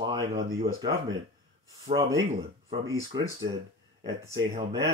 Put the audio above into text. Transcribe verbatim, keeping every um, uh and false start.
Spying on the U S government from England, from East Grinstead at the Saint Hel Manor.